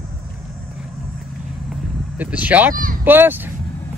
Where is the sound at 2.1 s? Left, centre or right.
Centre.